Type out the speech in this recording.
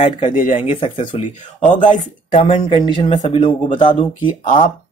Add कर दिए जाएंगे सक्सेसफुली। और guys term and condition में सभी लोगों को बता दूं कि आप